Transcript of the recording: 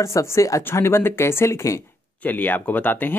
सबसे अच्छा निबंध कैसे लिखें, चलिए आपको बताते हैं।